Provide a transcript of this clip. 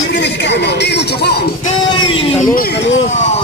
Mexicana y Luchafan. Saludos, saludos.